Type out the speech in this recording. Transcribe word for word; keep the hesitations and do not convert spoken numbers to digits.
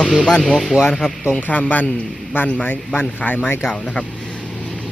ก็คือบ้านหัวขัวนะครับ ตรงข้ามบ้านบ้านไม้บ้านขายไม้เก่านะครับ